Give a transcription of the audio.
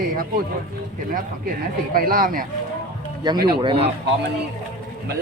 ครับโอ้ยเห็นไหมครับสังเกตไหมสีใบล่างเนี่ย ยังอยู่เลยนะ พอมัน